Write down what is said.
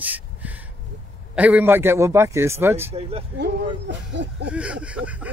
Hey, we might get one back here, Smudge. They've left the door open.